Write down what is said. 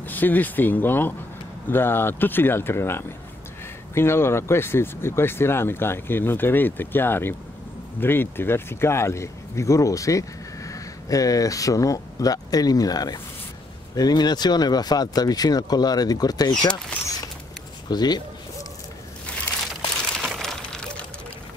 Si distinguono da tutti gli altri rami. Quindi allora questi rami che noterete chiari, dritti, verticali, vigorosi, sono da eliminare. L'eliminazione va fatta vicino al collare di corteccia, così.